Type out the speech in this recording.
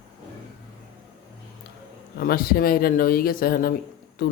আমার সেমাই রান্না হয়ে গেছে, এখন আমি।